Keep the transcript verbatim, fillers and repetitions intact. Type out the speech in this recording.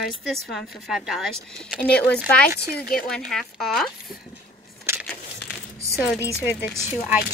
There's this one for five dollars, and it was buy two, get one half off. So these were the two I